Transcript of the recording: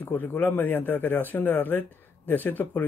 Curricular mediante la creación de la red de centros.